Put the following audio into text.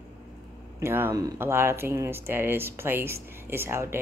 A lot of things that is placed is outdated.